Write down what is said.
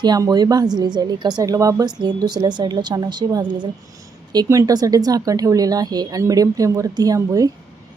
ही आंबोळी भाजली जाईल. एका साईडला वाफ बसली, दुसऱ्या साईडला छान अशी भाजली जाईल. 1 मिनटासाठी झाकण ठेवलेलं आहे आणि मिडियम फ्लेमवरती ही आंबोळी.